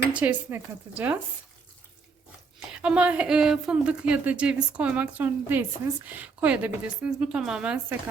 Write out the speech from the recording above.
İçerisine katacağız. Ama fındık ya da ceviz koymak zorunda değilsiniz. Koyabilirsiniz. Bu tamamen size.